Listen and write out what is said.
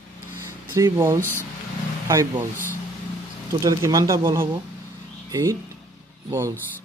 Three balls, five balls, total কিমানটা বল হ'ব? Eight বলছ।